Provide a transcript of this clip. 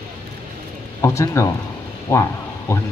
哦，真的哦，哇，我很。